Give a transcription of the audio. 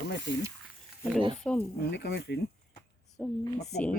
แม่สิน มาดูส้ม นี่ก็แม่สิน ส้มแม่สิน